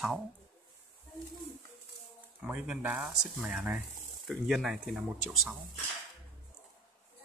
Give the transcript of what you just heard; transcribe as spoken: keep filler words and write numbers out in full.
Sáu. Mấy viên đá xích mẻ này tự nhiên này thì là một triệu sáu.